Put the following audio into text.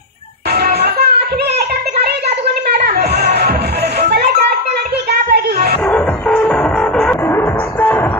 आखिरी आइटम दिखा रही है जादूगरनी मैडम, भले जागते लड़की गायब होगी।